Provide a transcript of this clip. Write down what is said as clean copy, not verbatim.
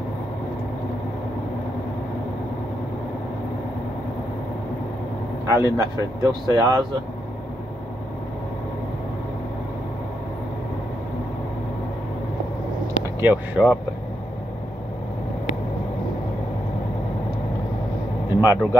Ali na frente tem o Ceasa. Aqui é o shopping. De madrugada.